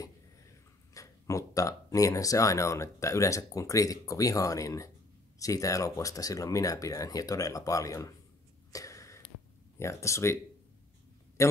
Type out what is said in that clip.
Mutta niinhän se aina on, että yleensä kun kriitikko vihaa, niin siitä elokuvasta silloin minä pidän ja todella paljon. Ja tässä oli.